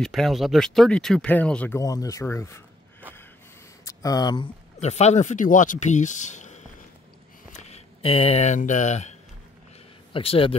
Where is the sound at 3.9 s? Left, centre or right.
Centre.